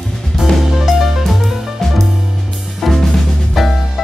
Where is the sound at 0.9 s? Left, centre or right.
Centre.